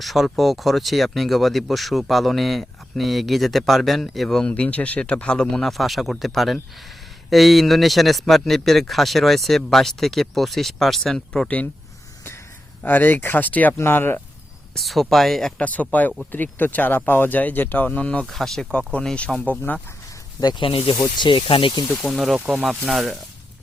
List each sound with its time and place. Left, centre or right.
0.0 s speech: centre
12.8 s speech: left
14.8 s speech: centre
15.6 s speech: centre
18.3 s speech: centre
20.4 s speech: left
22.0 s speech: centre